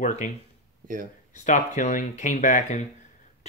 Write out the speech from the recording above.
Working. Yeah. Stopped killing, came back in.